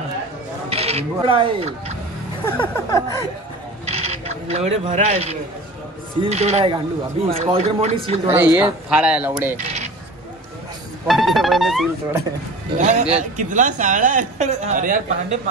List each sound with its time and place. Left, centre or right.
0.7 s speech: right
2.4 s a sound: centre
3.9 s mechanisms: right
6.2 s speech: right
8.5 s speech: centre
11.1 s speech: centre
12.7 s speech: right